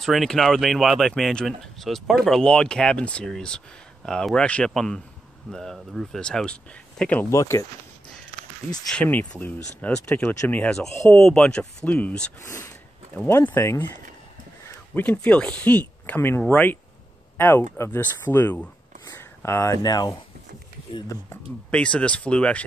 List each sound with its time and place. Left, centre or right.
0.0 s speech: centre
7.2 s speech: left
8.9 s speech: centre
12.4 s speech: left
13.4 s speech: left
15.0 s speech: centre
19.1 s a sound: left
19.8 s speech: left
21.6 s speech: centre